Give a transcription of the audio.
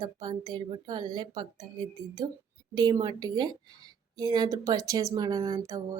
ಅಂತ ಹೇಳ್ಬಿಟ್ಟು ಅಲ್ಲೇ ಪಕ್ಕದಲ್ಲಿದ್ದಿದ್ದು ಡಿಮಾರ್ಟಿಗೆ ಏನಾದರೂ ಪರ್ಚೇಸ್ ಮಾಡೋಣ ಅಂತ ಹೋದೆ.